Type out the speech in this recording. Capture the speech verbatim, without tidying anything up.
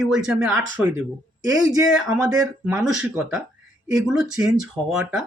বলছে আমি আটশোই দেবো। এই যে আমাদের মানসিকতা, এগুলো চেঞ্জ হওয়াটা।